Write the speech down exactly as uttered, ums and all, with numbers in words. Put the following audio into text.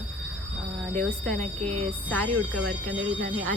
ಆ, ದೇವಸ್ಥಾನಕ್ಕೆ ಸ್ಯಾರಿ ಉಡ್ಕೊ ಬರ್ಕಂದೇಳಿ ನಾನು.